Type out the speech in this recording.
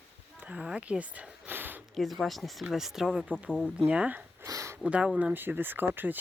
Tak, jest właśnie sylwestrowe popołudnie. Udało nam się wyskoczyć.